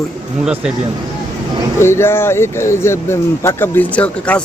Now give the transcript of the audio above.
মূল রাস্তায়। এইটা এই যে পাক্কা ব্রিজ কাজ।